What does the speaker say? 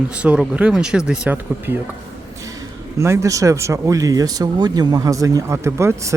40 гривень 60 копійок. Найдешевша олія сьогодні в магазині АТБ — це